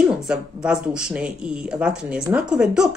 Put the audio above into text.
Za vazdušne i vatrene znakove, dok